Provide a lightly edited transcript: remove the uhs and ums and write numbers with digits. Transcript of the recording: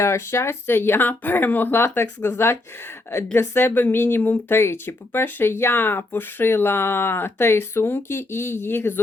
Щастя я перемогла, так сказати, для себе мінімум тричі. По-перше, я пошила три сумки і їх.